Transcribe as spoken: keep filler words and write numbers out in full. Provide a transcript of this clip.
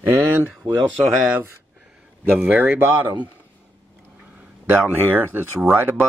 And we also have the very bottom down here that's right above.